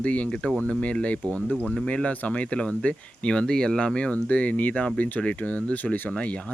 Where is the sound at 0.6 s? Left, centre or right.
Left.